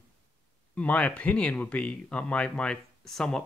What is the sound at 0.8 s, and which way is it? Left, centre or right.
Speech, left.